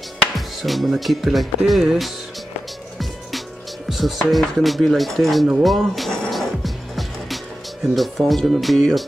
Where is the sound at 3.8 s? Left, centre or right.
Centre.